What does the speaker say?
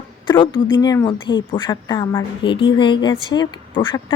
মাত্র দুদিনের মধ্যে এই পোশাকটা আমার রেডি হয়ে গেছে। পোশাকটা।